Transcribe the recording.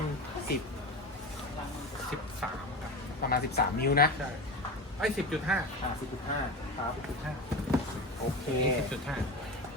10 13ครับ ประมาณ 13 นิ้วนะ ใช่ไอ้10.5 10.5ครับ 10.5 โอเค 10.5